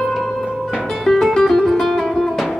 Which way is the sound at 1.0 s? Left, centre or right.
Centre.